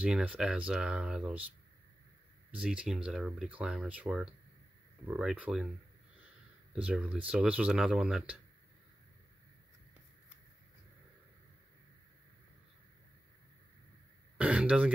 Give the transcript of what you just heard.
Zenith as those Z teams that everybody clamors for, rightfully and deservedly. So this was another one that doesn't get